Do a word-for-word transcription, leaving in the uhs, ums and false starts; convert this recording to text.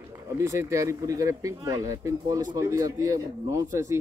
अभी से तैयारी पूरी करें। पिंक बॉल है, पिंक बॉल इस्तेमाल की जाती है, नॉर्म्स ऐसी।